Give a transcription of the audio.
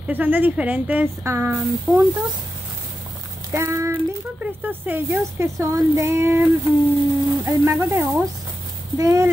Que son de diferentes puntos. También compré estos sellos que son de El Mago de Oz, de